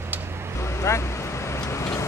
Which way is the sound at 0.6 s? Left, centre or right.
Left.